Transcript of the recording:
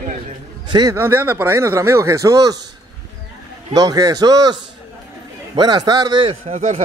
Sí, ¿dónde anda por ahí nuestro amigo Jesús? Don Jesús. Buenas tardes. Buenas tardes.